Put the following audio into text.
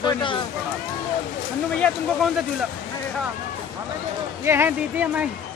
मन्नू भैया तुमको कौन सा झूला? ये है दीदी हमारी।